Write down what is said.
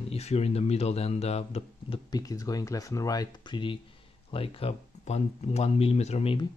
If you're in the middle, then the pick is going left and right pretty like 1 millimeter maybe.